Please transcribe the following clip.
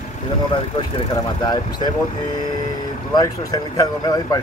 Είναι μοναδικός, κύριε Καραμαντά. Πιστεύω ότι τουλάχιστον στα ελληνικά δεδομένα δεν υπάρχει.